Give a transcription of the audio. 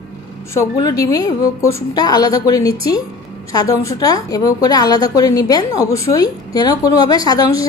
সবগুলো ডিমে কুসুমটা আলাদা করে নিচ্ছি। সাদা অংশটা এভাবে করে আলাদা করে নেবেন অবশ্যই, যেন কোনোভাবে সাদা অংশের।